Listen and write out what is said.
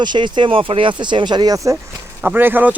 সেই সেম অফারই আছে, সেম শাড়ি আছে। আপনারা এখানেও।